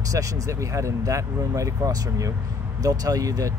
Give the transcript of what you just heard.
Sessions that we had in that room right across from you. They'll tell you that.